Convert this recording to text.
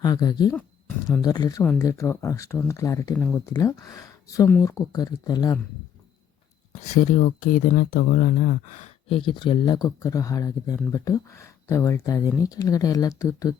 ಹಾಗಾಗಿ 1.5 litre, 1 litre ಅಷ್ಟೊಂದು clarity ನಂಗೆ ಗೊತ್ತಿಲ್ಲ. ಸೊ ಮೂರು ಕುಕ್ಕರ್ ಇತ್ತಲ್ಲ, ಸರಿ ಓಕೆ, ಇದನ್ನೇ ತೊಗೊಳ್ಳೋಣ, ಹೇಗಿದ್ರು ಎಲ್ಲ ಕುಕ್ಕರು ಹಾಳಾಗಿದೆ ಅಂದ್ಬಿಟ್ಟು ತಗೊಳ್ತಾ ಇದ್ದೀನಿ. ಕೆಳಗಡೆ ಎಲ್ಲ ತೂತು.